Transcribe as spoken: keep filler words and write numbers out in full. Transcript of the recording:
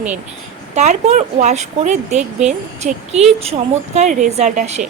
নিন, তারপর ওয়াশ করে দেখবেন যে কী চমৎকার রেজাল্ট আসে।